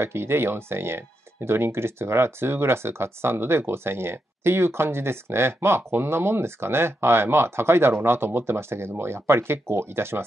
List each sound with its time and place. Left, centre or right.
0.0 s speech: right